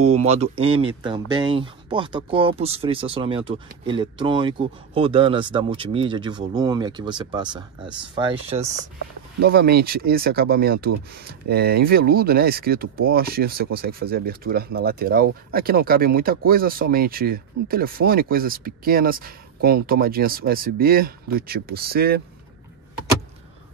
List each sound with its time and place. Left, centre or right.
0.0 s speech: centre
9.4 s speech: right